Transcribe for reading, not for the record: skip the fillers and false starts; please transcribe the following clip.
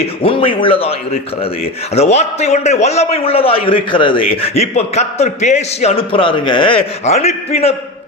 உண்மை உள்ளதா இருக்கிறது. அந்த வார்த்தை ஒன்றே வல்லமை உள்ளதா இருக்கிறது. இப்ப கர்த்தர் பேசி அனுப்புறாருங்க. அனுப்பின.